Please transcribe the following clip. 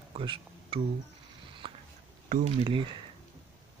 Equals to 2 milli.